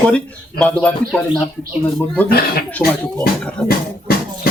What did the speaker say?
করি, বাদ বাকি পরে নাম কীর্তনের মধ্য দিয়ে সময়টুকু আমরা কাটাবো।